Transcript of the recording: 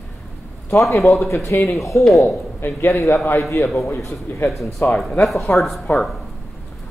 Talking about the containing whole and getting that idea about what your head's inside. And that's the hardest part.